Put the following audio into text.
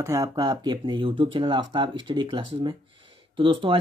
है आपका आपके अपने YouTube channel Aftab study classes में। तो दोस्तों आज